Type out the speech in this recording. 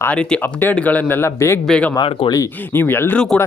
ಆ ರೀತಿ ಅಪ್ಡೇಟ್ಗಳನ್ನೆಲ್ಲ ಬೇಗ ಬೇಗ ಮಾಡ್ಕೊಳ್ಳಿ. ನೀವು ಎಲ್ಲರೂ ಕೂಡ.